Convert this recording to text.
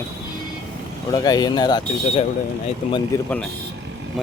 एवढं काय हे नाही, रात्रीचं काय एवढं हे नाही. इथं मंदिर पण आहे.